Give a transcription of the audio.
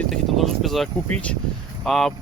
Taką tę drożdżówkę zakupić, a